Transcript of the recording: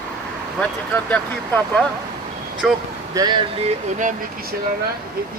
Vatikan'daki Papa çok değerli, önemli kişilere hediye.